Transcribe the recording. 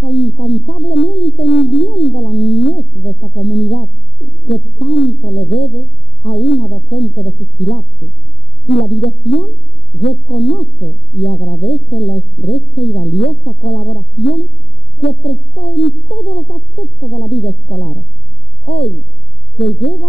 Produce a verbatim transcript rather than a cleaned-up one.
Incansablemente en bien de la niñez de esta comunidad que tanto le debe a una docente de sus quilates, y la dirección reconoce y agradece la estrecha y valiosa colaboración que prestó en todos los aspectos de la vida escolar. Hoy, que llega